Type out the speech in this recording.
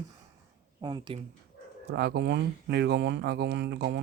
অন্তিম। আগমন নির্গমন, আগমন গমন।